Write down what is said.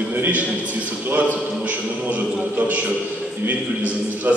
Рішення в цій ситуації, тому що не може бути так, що і відповіді з адміністрації.